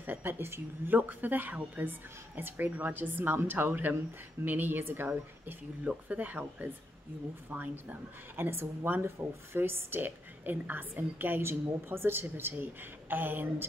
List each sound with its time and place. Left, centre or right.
0.0 s a woman's voice: right
5.9 s a woman's voice: right